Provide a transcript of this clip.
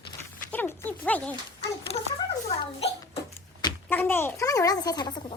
이런 이게 뭐야 이게? 아니, 국어 사설검수가 나오는데? 나 근데 3학년 올라와서 제일 잘 봤어, 국어.